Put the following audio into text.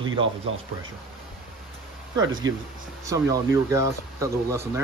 Lead off exhaust pressure. I'll just give some of y'all newer guys that little lesson there.